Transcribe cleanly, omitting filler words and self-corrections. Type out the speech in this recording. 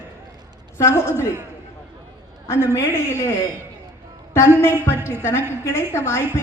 சகோதரி அந்த மேடையிலே தன்னை பற்றி, தனக்கு கிடைத்த வாய்ப்பை